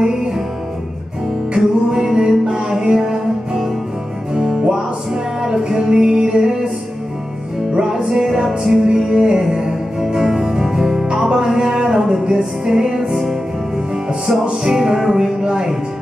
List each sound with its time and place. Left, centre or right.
1.6 s music: centre
4.3 s music: right
7.7 s music: right
8.5 s music: centre; by 11.1 s right
11.2 s a sound: right
12.6 s music: centre
14.6 s music: centre
15.4 s speech: right